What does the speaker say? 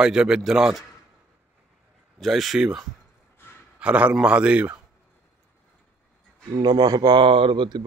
Jai Vaidyanath, Jai Shiv, Har Har Mahadev, नमः Parvati.